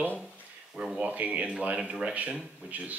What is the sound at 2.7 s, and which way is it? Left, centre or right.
Speech, right.